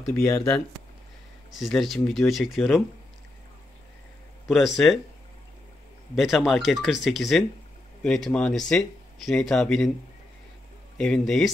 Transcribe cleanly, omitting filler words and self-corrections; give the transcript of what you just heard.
Bir yerden sizler için video çekiyorum. Burası Beta Market 48'in üretimhanesi. Cüneyt abinin evindeyiz.